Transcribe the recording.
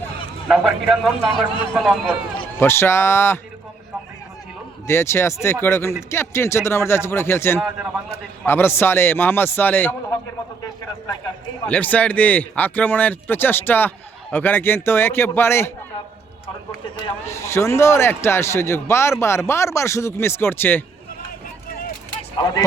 নওগাঁর ক্রীড়াঙ্গন, নওগাঁর ফুটবল অঙ্গন বর্ষা যেরকম সমৃদ্ধ ছিল, দিয়েছে আস্তে করে, ক্যাপ্টেন 14 নম্বর জার্সি পরে খেলছেন। যারা বাংলাদেশ আবার সালে, মোহাম্মদ সালে। এনামুল হকের মতো দেশ সেরা স্ট্রাইকার এই লেফট সাইড দিয়ে আক্রমণের প্রচেষ্টা, ওখানে কিন্তু একেবারে স্মরণ করতে চাই আমাদের সুন্দর একটা সুযোগ, বারবার বারবার সুযোগ মিস করছে। আমাদের।